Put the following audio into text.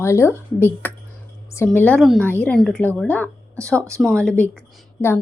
Big similar ఉన్నాయి రెండిట్లో కూడా. So small, big. దాని.